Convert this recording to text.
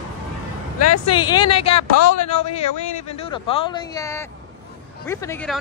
Let's see, and they got bowling over here. We ain't even do the bowling yet. We finna get on.